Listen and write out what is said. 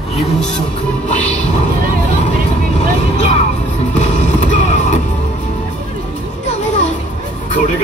ダメだ。これが。